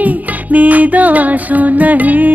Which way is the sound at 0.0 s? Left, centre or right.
Right.